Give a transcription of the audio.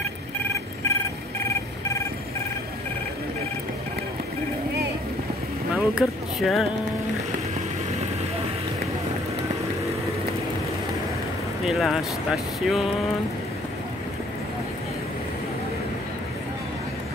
Mau kerja. Inilah stasiun.